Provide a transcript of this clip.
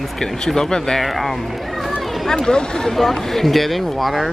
Just kidding. She's over there. I'm broke because of getting water.